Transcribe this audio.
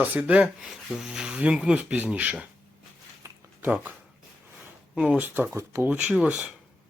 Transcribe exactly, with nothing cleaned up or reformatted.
Зараз іде, ввімкнусь пізніше. Так. Ну, ось так от получилось.